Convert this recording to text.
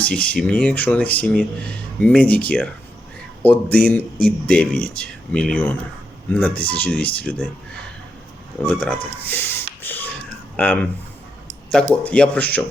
Всіх сім'ї, якщо у них сім'ї. Medicare 1,9 мільйони на 1200 людей. Витрати. Так от, я про що?